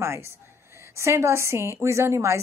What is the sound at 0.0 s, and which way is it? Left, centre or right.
A woman's voice, right.